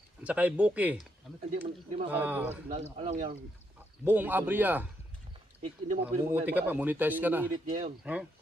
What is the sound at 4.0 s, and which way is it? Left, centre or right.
Speech, centre.